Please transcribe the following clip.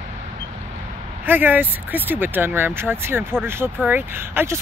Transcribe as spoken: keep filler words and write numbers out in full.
Hi guys, Christy with Dunn Ram Trucks here in Portage La Prairie. I just